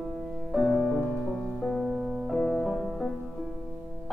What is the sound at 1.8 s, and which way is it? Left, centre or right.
Music, centre.